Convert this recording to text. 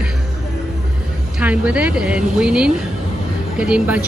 Time with it and winning, getting bunch.